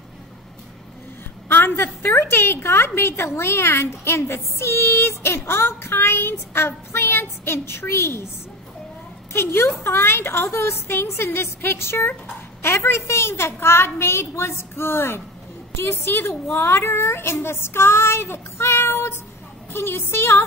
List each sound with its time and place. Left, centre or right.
1.5 s a woman's voice: left
9.3 s a woman's voice: left